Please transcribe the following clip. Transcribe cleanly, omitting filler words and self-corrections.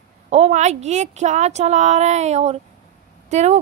ओ भाई ये क्या चला रहा है, और तेरे को।